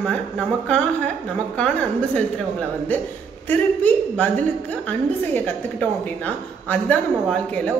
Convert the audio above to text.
நமக்கான அன்பு செலுத்துகிறவங்களை வந்து திருப்பி பதிலுக்கு அன்பு செய்ய கற்றுக்கிட்டோம் அப்படின்னா அதுதான் நம்ம வாழ்க்கையில்.